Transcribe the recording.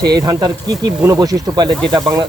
এই ধানটার কি কি গুণবৈশিষ্ট্য পাইলে যেটা বাংলা?